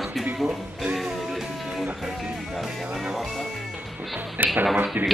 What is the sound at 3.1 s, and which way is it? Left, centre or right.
Music, centre.